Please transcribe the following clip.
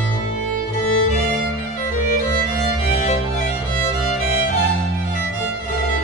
(no speech)